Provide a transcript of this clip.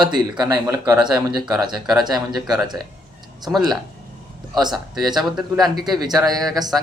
येईल का नाही मला करायचं आहे म्हणजे करायचं आहे, करायचं आहे म्हणजे करायचं आहे, समजला? असा. तर याच्याबद्दल तुला आणखी काही विचार आहे का सांग.